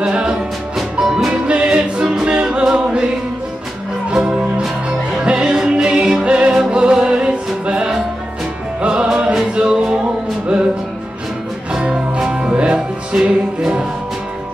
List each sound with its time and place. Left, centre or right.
0.0 s music: right
1.5 s music: right
4.1 s music: right
11.7 s music: right